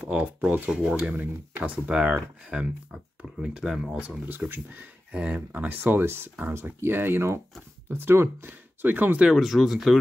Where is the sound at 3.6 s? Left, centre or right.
Centre.